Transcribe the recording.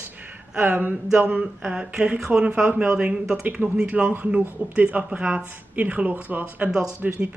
Dan kreeg ik gewoon een foutmelding dat ik nog niet lang genoeg op dit apparaat ingelogd was. En dat dus niet.